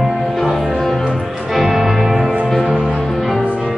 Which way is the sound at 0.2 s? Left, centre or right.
Centre.